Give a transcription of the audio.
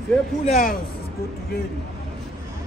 Sephula sigodukeni.